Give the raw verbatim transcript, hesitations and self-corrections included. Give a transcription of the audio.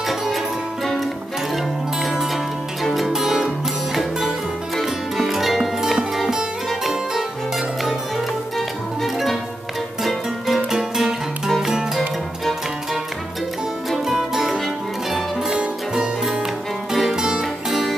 (no speech)